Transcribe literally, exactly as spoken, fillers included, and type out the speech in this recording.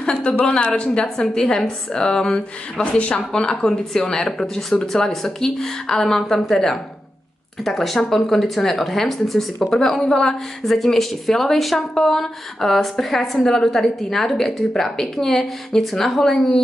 To bylo náročné dát sem ty Hempz um, vlastně šampon a kondicionér, protože jsou docela vysoký, ale mám tam teda takhle šampon, kondicionér od Hempz, ten jsem si poprvé umývala, zatím ještě fialový šampon, sprcháč jsem dala do tady té nádoby, ať to vypadá pěkně, něco na holení.